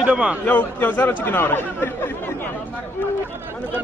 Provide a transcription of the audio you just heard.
Devant yow zéro ci ginnaaw rek.